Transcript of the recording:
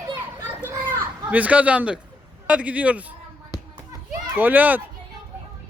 Biz kazandık. Hadi gidiyoruz. Gol at.